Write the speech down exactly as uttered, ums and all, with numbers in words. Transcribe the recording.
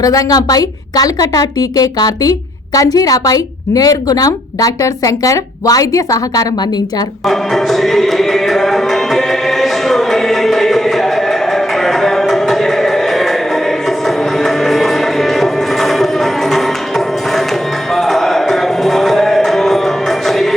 మృదంగంపై Calcutta టీకే Karthi, కంజీరాపై నేర్గుణం doctor Shankar వాయిద్య సహకారం అందించారు.